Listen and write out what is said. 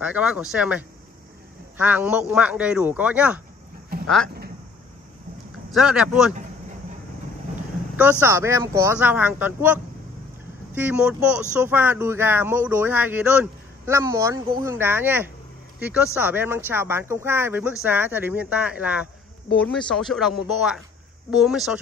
Đấy, các bác có xem này. Hàng mộng mạng đầy đủ các bác nhá. Đấy. Rất là đẹp luôn. Cơ sở bên em có giao hàng toàn quốc. Thì một bộ sofa đùi gà mẫu đối hai ghế đơn, 5 món gỗ hương đá nha. Thì cơ sở bên em đang chào bán công khai với mức giá thời điểm hiện tại là 46 triệu đồng một bộ ạ. 46.